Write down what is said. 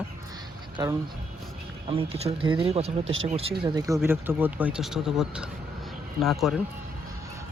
কারণ আমি কিছু ধীরে ধীরে কথা বলার চেষ্টা করছি যাতে কেউ বিরক্ত বোধ বা ইতস্তত বোধ না করেন।